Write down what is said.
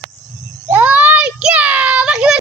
ওই কে বাকি।